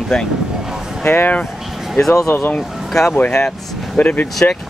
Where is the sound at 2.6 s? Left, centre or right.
Centre.